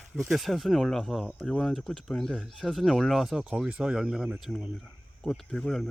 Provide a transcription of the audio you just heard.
이렇게 새순이 올라와서, 요거는 이제 꾸지뽕인데 새순이 올라와서 거기서 열매가 맺히는 겁니다. 꽃도 피고 열매.